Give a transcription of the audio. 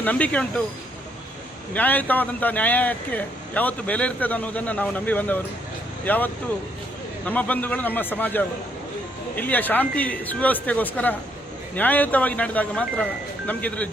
ನಂಬಿಕೆ ಉಂಟು. ನ್ಯಾಯಯುತವಾದಂಥ ನ್ಯಾಯಕ್ಕೆ ಯಾವತ್ತು ಬೆಲೆ ಇರ್ತದೆ ಅನ್ನೋದನ್ನು ನಾವು ನಂಬಿ ಬಂದವರು. ಯಾವತ್ತು ನಮ್ಮ ಬಂಧುಗಳು, ನಮ್ಮ ಸಮಾಜ, ಇಲ್ಲಿಯ ಶಾಂತಿ ಸುವ್ಯವಸ್ಥೆಗೋಸ್ಕರ ನ್ಯಾಯಯುತವಾಗಿ ನಡೆದಾಗ ಮಾತ್ರ ನಮಗೆ ಇದರಲ್ಲಿ.